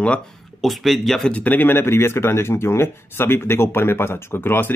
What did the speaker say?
उस पर, या फिर जितने भी मैंने प्रीवियस के ट्रांजेक्शन किए होंगे सभी देखो ऊपर मेरे पास आ चुका है। ग्रॉसरी।